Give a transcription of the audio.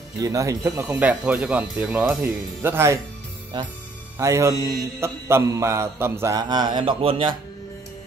Nhìn nó hình thức nó không đẹp thôi chứ còn tiếng nó thì rất hay. Hay hơn tất tầm mà tầm giá. À, em đọc luôn nhá.